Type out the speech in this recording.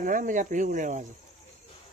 ना, म्हणजे आपलं हे नाही वाजत.